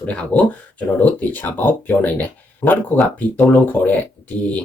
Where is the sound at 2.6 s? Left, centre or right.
Left.